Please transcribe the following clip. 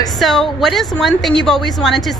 So what is one thing you've always wanted to